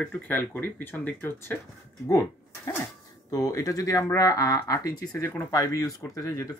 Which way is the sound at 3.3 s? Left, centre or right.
Left.